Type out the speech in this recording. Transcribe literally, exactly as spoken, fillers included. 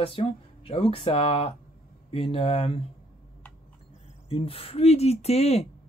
J'avoue que ça a une, euh, une fluidité.